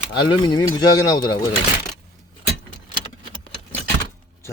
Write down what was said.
알루미늄이 무지하게 나오더라고요.